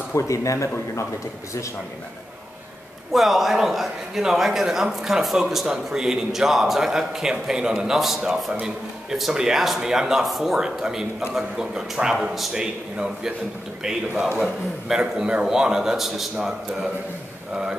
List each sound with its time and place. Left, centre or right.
0.1 s speech: left
3.1 s a man's voice: centre